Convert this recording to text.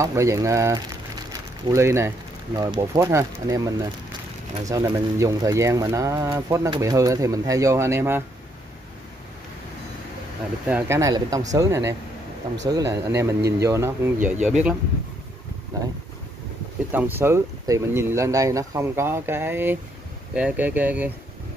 Để dạng uli này, rồi bộ phốt ha anh em mình. Sau này mình dùng thời gian mà nó phốt nó có bị hư thì mình thay vô ha anh em ha. Cái này là bê tông sứ này anh em, tông sứ là anh em mình nhìn vô nó cũng dễ biết lắm. Đấy, bê tông sứ thì mình nhìn lên đây nó không có cái.